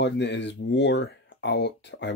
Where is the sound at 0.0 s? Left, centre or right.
Left.